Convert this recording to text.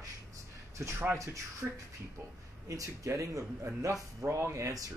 To try to trick people into getting enough wrong answers.